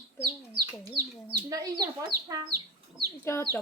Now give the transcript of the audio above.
Ib yag pob txha.